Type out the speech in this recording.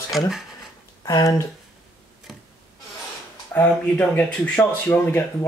Cannon, and you don't get two shots, you only get the